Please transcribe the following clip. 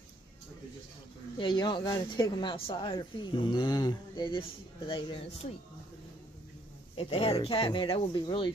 Yeah, you don't gotta take them outside or feed them. No. They just lay there and sleep. If they had a cat, man, that would be really